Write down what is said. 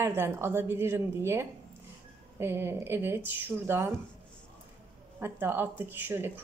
Nereden alabilirim diye. Evet, şuradan, hatta alttaki şöyle.